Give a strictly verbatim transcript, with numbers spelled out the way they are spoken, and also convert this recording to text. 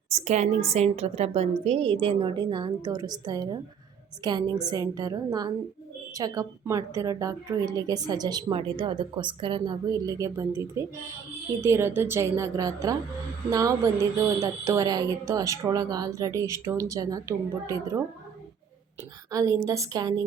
Scanning centre ಹತ್ರ ಬಂದ್ವಿ. ಇದೇ ನೋಡಿ ನಾನು ತೋರಿಸ್ತಾ ಇರೋ ಸ್ಕ್ಯಾನಿಂಗ್ ಸೆಂಟರು. ನಾನು ಚೆಕಪ್ ಮಾಡ್ತಿರೋ ಡಾಕ್ಟ್ರು ಇಲ್ಲಿಗೆ ಸಜೆಸ್ಟ್ ಮಾಡಿದ್ದು, ಅದಕ್ಕೋಸ್ಕರ ನಾವು ಇಲ್ಲಿಗೆ ಬಂದಿದ್ವಿ. ಇದಿರೋದು ಜಯನಗರ ಹತ್ರ. ನಾವು ಬಂದಿದ್ದು ಒಂದು ಹತ್ತುವರೆ ಆಗಿತ್ತು. ಅಷ್ಟರೊಳಗೆ ಆಲ್ರೆಡಿ ಇಷ್ಟೊಂದು ಜನ ತುಂಬಿಟ್ಟಿದ್ರು. ಅಲ್ಲಿಂದ ಸ್ಕ್ಯಾನಿಂಗ್.